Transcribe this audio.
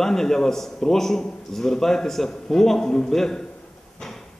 Я вас прошу, звертайтеся по любих.